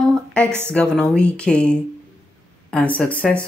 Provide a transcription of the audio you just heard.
Ex-Governor Wike and successor.